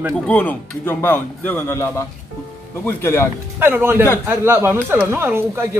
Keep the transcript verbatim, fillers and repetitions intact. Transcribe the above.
Ko gono mi jomba on dewgal ngal laaɓa no ɓuri kele ade. Ay no ɗon nder ar laaɓa no selo no ar ukake.